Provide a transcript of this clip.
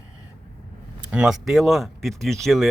Мастило, підключили.